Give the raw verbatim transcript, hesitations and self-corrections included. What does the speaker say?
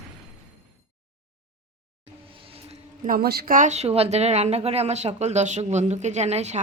নমস্কার, সুভদ্রা রান্নাঘরে আমার সকল দর্শক বন্ধুকে জানাই।